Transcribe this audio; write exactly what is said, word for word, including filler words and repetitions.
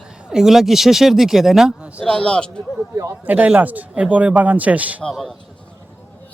এগুলা কি শেষের দিকে, তাই না? এটাই লাস্ট, এটাই লাস্ট, এরপরে বাগান শেষ। হ্যাঁ, বাগান।